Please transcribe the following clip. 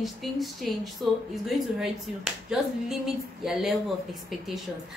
Things change, so it's going to hurt you. Just limit your level of expectations.